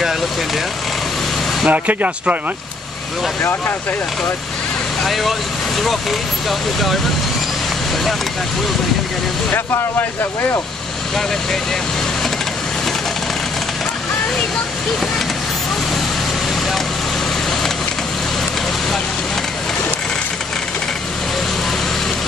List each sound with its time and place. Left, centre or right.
1.7 s speech: right
5.0 s speech: centre